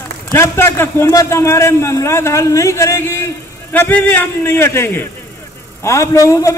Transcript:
जब तक हुकूमत हमारे मामला हल नहीं करेगी, कभी भी हम नहीं हटेंगे। आप लोगों को।